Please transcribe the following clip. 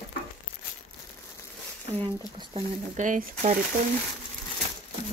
Ayan, tapos na nilagay sa kariton.